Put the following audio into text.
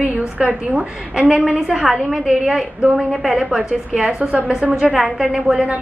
Use करती हूँ। And then मैंने इसे हाल ही में 1.5 या 2 महीने पहले परचेज़ किया है। सो सब में से मुझे रैंक करने बोले ना।